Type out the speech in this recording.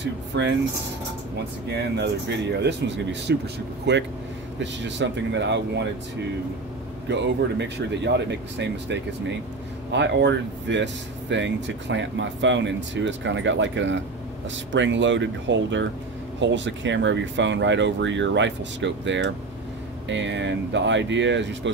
YouTube friends, once again, another video. This one's gonna be super, super quick. This is just something that I wanted to go over to make sure that y'all didn't make the same mistake as me. I ordered this thing to clamp my phone into. It's kind of got like a spring-loaded holder, holds the camera of your phone right over your rifle scope there. And the idea is you're supposed